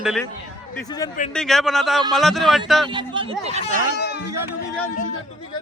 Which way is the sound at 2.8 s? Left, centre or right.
Centre.